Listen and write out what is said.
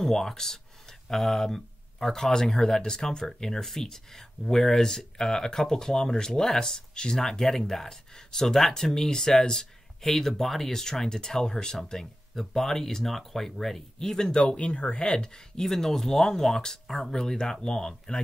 Walks are causing her that discomfort in her feet. Whereas a couple kilometers less, she's not getting that. So that to me says, hey, the body is trying to tell her something. The body is not quite ready, even though in her head, even those long walks aren't really that long. And I